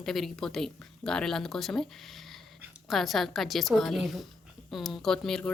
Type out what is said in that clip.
విరిగిపోతాయి గారెలు, అందుకోసమే కట్ చేసుకోవాలి. కొత్తిమీర కూడా.